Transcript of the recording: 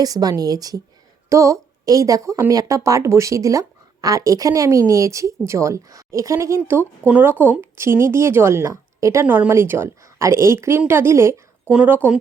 বানিয়েছি। তো এই দেখো, আমি একটা পার্ট বসিয়ে দিলাম। আর এখানে আমি নিয়েছি জল। এখানে কিন্তু কোনো রকম চিনি দিয়ে জল না, এটা নর্মালি জল। আর এই ক্রিমটা দিলে কোনো রকম।